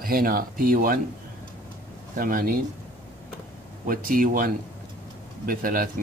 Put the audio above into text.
هنا P1 80 و T1 ب300.